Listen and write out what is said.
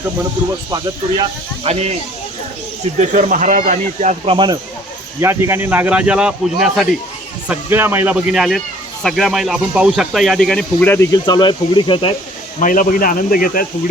मनपूर्वक स्वागत करूया आणि सिद्धेश्वर महाराज आणि त्याचप्रमाणे या ठिकाणी नागराजाला पूजण्यासाठी सगळ्या महिला भगिनी आलेत. सगळ्या महिला आपण पाहू शकता, या ठिकाणी फुगड्या देखील चालू आहेत, फुगडी खेळत आहेत, महिला भगिनी आनंद घेत आहेत फुगडी.